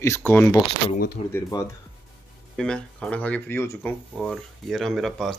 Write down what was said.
इसको अनबॉक्स करूँगा थोड़ी देर बाद। मैं खाना खा के फ्री हो चुका हूँ और ये रहा मेरा पार्सल।